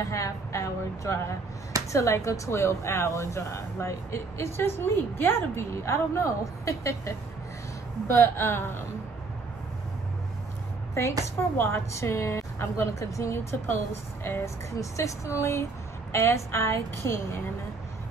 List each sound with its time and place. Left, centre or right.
0.0 s speech: left
8.1 s a woman's voice: left
11.5 s a woman's voice: left